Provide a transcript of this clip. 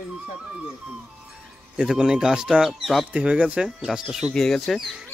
এই দেখুন, এই গাছটা প্রাপ্তি হয়ে গেছে, গাছটা শুকিয়ে গেছে।